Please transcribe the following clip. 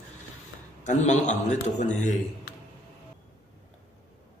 Kan mang ang lutuk a ni hei.